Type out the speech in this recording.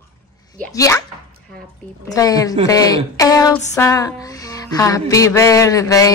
Yeah. Yeah. Happy birthday, Elsa. Happy birthday.